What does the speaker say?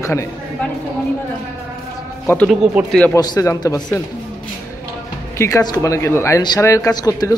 ওখানে কতটুকু উপর থেকে পড়ছে জানতে পারছেন? কি কাজ, মানে কি লাইন সারাইয়ের কাজ করতে?